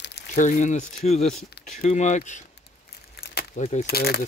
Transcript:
Tearing in this too much. Like I said, this